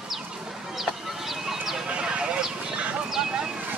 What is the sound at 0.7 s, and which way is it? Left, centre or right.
Chicken, centre.